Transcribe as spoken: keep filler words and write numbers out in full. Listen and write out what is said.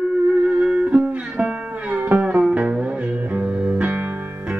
(no speech)